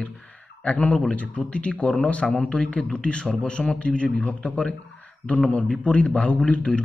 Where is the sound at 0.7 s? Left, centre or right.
Left.